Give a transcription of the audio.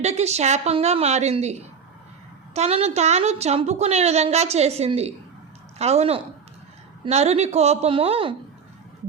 బిడ్డకి శాపంగా మారింది. తనను తాను చంపుకునే విధంగా చేసింది. అవును, నరుని కోపము.